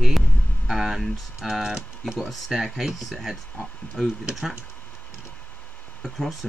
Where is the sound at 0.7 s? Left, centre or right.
Centre.